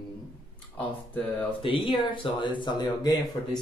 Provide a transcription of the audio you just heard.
of the year. So it's a little game for this.